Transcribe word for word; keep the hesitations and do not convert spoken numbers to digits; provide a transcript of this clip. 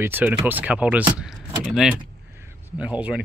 You turn, of course, the cup holders in there. No holes or anything.